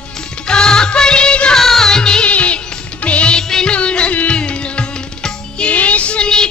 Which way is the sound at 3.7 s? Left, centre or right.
Left.